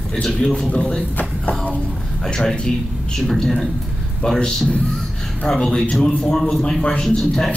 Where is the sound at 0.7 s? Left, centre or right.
Left.